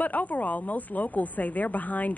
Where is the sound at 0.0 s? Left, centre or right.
Left.